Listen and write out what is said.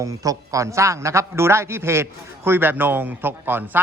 งถกก่อนสร้างนะครับ ดูได้ที่เพจคุยแบบโหนงถกก่อนสร้าง